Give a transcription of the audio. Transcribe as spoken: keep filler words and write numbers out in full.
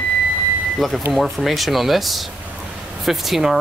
Looking for more information on this fifteen R.